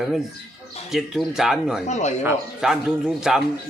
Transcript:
มัน 703 อยู่หั่น มันอร่อย ครับ 3003